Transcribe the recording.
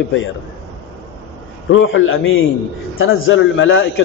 பெயர். ரூஹுல் அமீன். தனஸ்ஸலுல் மலாயிகத்து.